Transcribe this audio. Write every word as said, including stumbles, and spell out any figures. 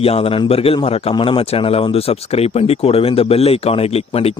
யாத நண்பர்கள் மறக்காம நம்ம சேனலை வந்து சப்ஸ்கிரைப் பண்ணி கூடவே இந்த பெல் ஐக்கானை கிளிக் பண்ணி.